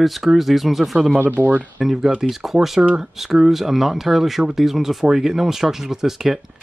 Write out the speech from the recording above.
Screws, these ones are for the motherboard, and you've got these Corsair screws. I'm not entirely sure what these ones are for. You get no instructions with this kit.